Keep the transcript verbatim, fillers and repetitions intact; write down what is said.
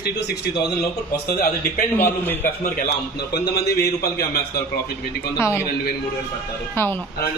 To sixty thousand లోపు వస్తుంది. అది డిపెండ్ వాళ్ళు మీరు కస్టమర్కి ఎలా అమ్ముతున్నారు. కొంతమంది వెయ్యి రూపాయలకి అమ్మేస్తారు ప్రాఫిట్ పెట్టి, కొంతమంది రెండు వేలు మూడు వేలు పెడతారు. అవును. అలాంటి.